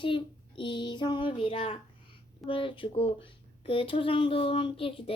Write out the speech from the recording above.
이 성읍이라. 을 주고 그 초상도 함께 주되.